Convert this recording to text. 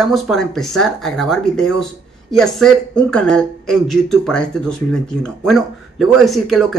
Para empezar a grabar videos y hacer un canal en YouTube para este 2021. Bueno, le voy a decir qué es lo que